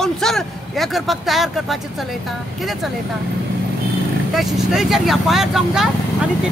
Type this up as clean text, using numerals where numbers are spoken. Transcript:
Bouncer हें करपाक तयार करपाचें चलयता, कितें चलयता? त्या शिश्टईचेर FIR जावंक जाय आनी.